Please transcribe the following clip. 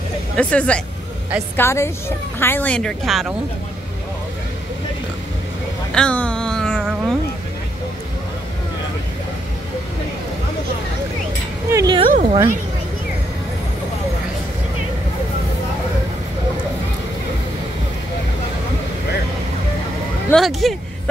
This is a Scottish Highlander cattle. Oh. Hello. Look,